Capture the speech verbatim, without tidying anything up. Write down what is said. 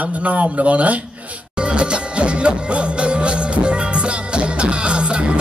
ថ្នមណាបងណា។ ចាក់យាយរត់ទៅលិចស្រាប់តែតាស្រាប់។